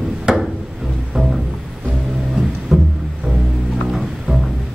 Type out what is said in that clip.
(no speech)